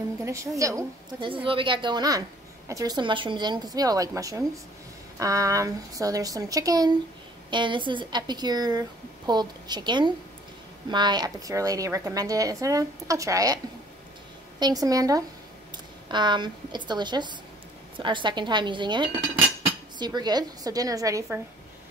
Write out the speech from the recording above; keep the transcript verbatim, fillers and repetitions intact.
I'm gonna show you. So this is what we got going on. I threw some mushrooms in because we all like mushrooms. Um, so there's some chicken, and this is Epicure pulled chicken. My Epicure lady recommended it. I said, I'll try it. Thanks, Amanda. Um, it's delicious. It's our second time using it. Super good. So dinner's ready for